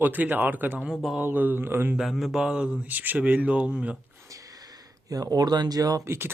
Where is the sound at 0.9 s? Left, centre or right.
Centre.